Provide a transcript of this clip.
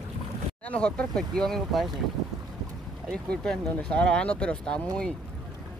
La mejor perspectiva, amigo, parece. Ay, disculpen donde estaba grabando, pero está muy...